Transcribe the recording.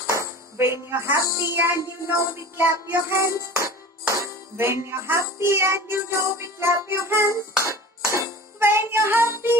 When you're happy and you know it, clap your hands. When you're happy and you know it, clap your hands. When you're happy.